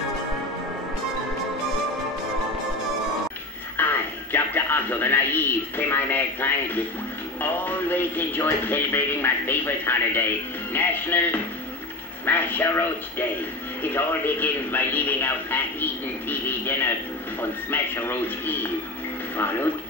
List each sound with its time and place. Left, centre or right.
3.7 s speech: left